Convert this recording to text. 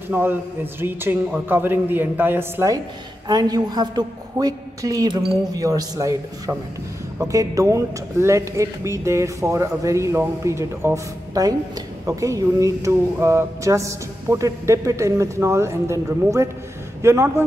Methanol is reaching or covering the entire slide, and you have to quickly remove your slide from it. Okay, don't let it be there for a very long period of time. Okay, you need to just put it, dip it in methanol and then remove it. You're not going